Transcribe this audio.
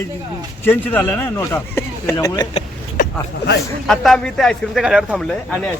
Change झालं ना नोटा, त्याच्यामुळे असं आहे. आता आम्ही ते आईस्क्रीमच्या गाड्यावर थांबलोय आणि.